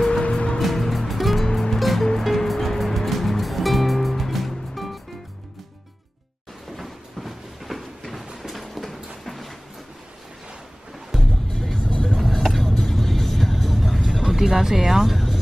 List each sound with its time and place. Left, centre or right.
0.2 s music: left
0.6 s music: centre
6.8 s a sound: centre
11.1 s music: centre
11.5 s music: centre
12.1 s music: centre
14.0 s music: centre